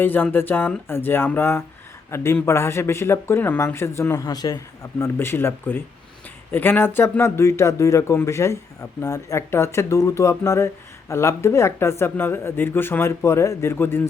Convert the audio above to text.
জানতে চান যে আমরা ডিম পাড়া হাঁসে বেশি লাভ করি না মাংসের জন্য হাঁসে আপনার বেশি লাভ করি। এখানে হচ্ছে আপনার দুইটা দুই রকম বিষয়। আপনার একটা হচ্ছে দ্রুত আপনার লাভ দেবে, একটা হচ্ছে আপনার দীর্ঘ সময়ের পরে দীর্ঘদিন।